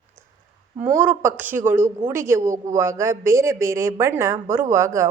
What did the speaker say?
ಮೂರು ಪಕ್ಷಿಗಳು ಗೂಡಿಗೆ ಹೋಗುವಾಗ ಬೇರೆ ಬೇರೆ ಬಣ್ಣ ಬರುವಾಗ.